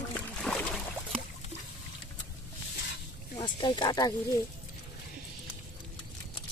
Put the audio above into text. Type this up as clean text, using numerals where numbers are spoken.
মাছটাই কাটা ঘিরে।